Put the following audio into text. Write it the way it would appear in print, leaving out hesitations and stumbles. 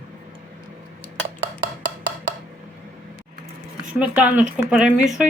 Сметаночку перемішую.